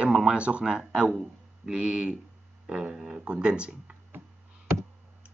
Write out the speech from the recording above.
اما المية سخنة أو ل condensing.